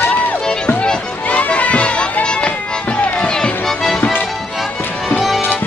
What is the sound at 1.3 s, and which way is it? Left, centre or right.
Run, left.